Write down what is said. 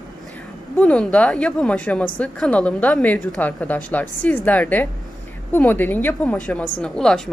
Bunun da yapım aşaması kanalımda mevcut arkadaşlar. Sizler de bu modelin yapım aşamasına ulaşmak